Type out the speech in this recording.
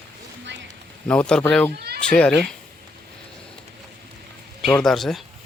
નવતર પ્રયોગ છે. અરે, જોરદાર છે.